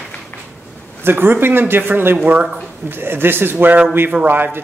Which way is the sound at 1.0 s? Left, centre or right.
Right.